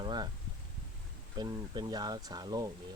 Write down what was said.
ว่า เป็นยารักษาโรคหรือ